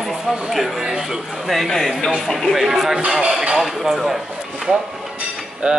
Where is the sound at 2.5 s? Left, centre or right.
Centre.